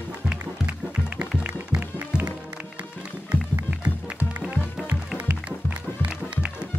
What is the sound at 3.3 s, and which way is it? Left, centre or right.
Music, centre.